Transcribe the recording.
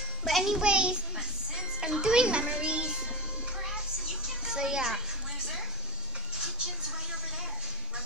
But anyways, I'm doing memories. So yeah. Kitchen's right over there.